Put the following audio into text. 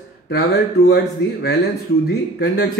travel towards the valence to the conduction.